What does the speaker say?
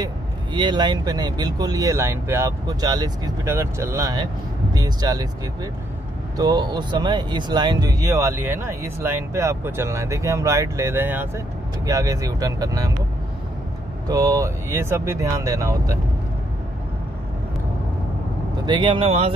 ये लाइन पे नहीं, बिल्कुल ये लाइन पे आपको 40 की स्पीड अगर चलना है, 30-40 की स्पीड, तो उस समय इस लाइन जो ये वाली है ना, इस लाइन पे आपको चलना है। देखिए हम राइट ले रहे हैं यहाँ से, क्योंकि आगे से यू टर्न करना है हमको, तो ये सब भी ध्यान देना होता है। तो देखिए हमने वहाँ से।